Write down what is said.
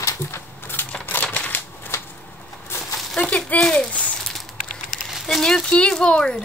Look at this. The new keyboard.